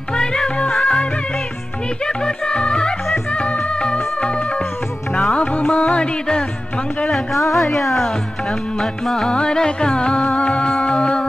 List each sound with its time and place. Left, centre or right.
0.1 s music: centre
2.0 s music: centre
7.5 s speech: centre
9.0 s music: centre